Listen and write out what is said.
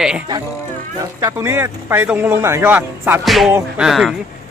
จากตรงนี้ไปตรงโรงหนังใช่ป่ะ3 กิโลก็จะถึง